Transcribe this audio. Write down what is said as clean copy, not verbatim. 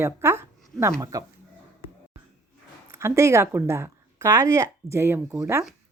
యొక్క నమ్మకం. అంతేకాకుండా కార్యజయం కూడా.